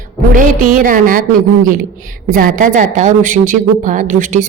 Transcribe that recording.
पुढे ती रानात निघून गेली. जाता जाता ऋषींची गुफा दृष्टीस.